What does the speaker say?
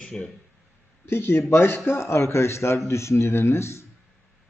Düşünüyorum. Peki başka arkadaşlar düşünceleriniz?